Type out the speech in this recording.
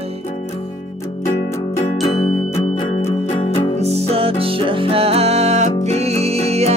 Such a happy